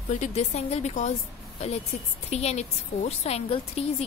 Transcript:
Equal to this angle, because let's say it's 3 and it's 4, so angle 3 is